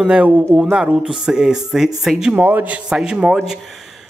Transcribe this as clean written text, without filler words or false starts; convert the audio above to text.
Né, o Naruto Sage Mode.